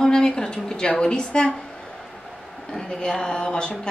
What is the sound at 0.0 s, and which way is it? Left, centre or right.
A woman's voice, centre.